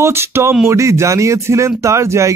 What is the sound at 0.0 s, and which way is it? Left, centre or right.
Speech, right.